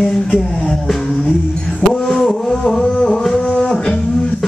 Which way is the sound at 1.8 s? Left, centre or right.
Centre.